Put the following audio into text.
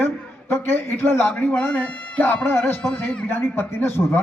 તો કે એટલા લાગણીવાળાને કે આપણા અરસપરસ એકબીજાની પત્નીને શોધવા.